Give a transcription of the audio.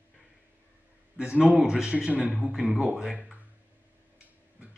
There's no restriction in who can go. Like, the